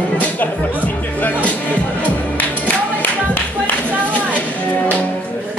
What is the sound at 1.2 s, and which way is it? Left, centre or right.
Music, left.